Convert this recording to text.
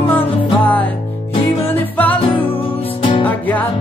On the fight, even if I lose, I got.